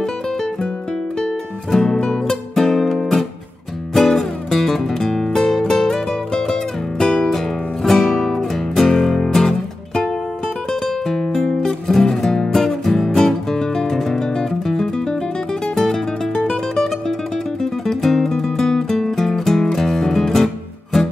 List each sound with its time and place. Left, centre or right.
0.0 s music: centre
16.4 s music: centre